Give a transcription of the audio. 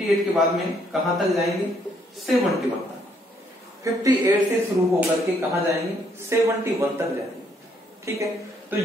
के बाद में कहां तक जाएंगे? 71 तक। 58 से शुरू होकर के कहां जाएंगे? 71 तक जाएंगे, ठीक है। तो।